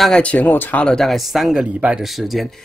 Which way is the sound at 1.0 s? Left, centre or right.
Centre.